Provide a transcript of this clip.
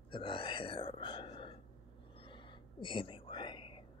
that I have. Anyway.